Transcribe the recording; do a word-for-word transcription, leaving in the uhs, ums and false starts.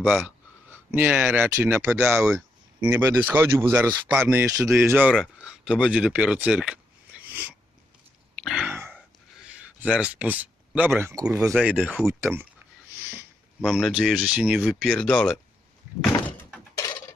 Chyba. Nie, raczej na pedały. Nie będę schodził, bo zaraz wpadnę jeszcze do jeziora. To będzie dopiero cyrk. Zaraz pos... Dobra, kurwa, zejdę, chuj tam. Mam nadzieję, że się nie wypierdolę.